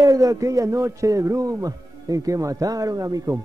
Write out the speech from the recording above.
Aquella noche de bruma en que mataron a mi compadre.